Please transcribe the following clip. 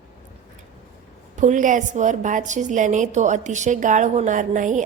फुल गॅसवर भात शिजल्याने तो अतिशय गाळ होणार नाही.